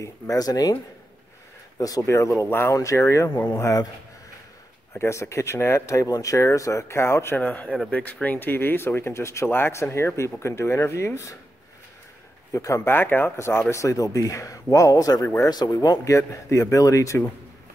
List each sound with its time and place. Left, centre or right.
0.0 s speech: left
1.8 s speech: left
2.4 s speech: left
2.7 s speech: left
4.9 s speech: left
7.3 s speech: left
12.5 s speech: left
12.9 s speech: left